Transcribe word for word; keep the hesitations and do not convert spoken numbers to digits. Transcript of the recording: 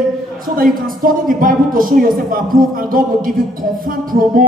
So that you can study the Bible to show yourself approved, and God will give you confirmed promotion.